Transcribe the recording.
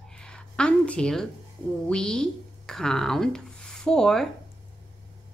Until we count 4.